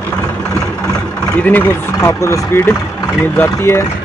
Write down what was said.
इतनी कुछ आपको जो स्पीड मिल जाती है।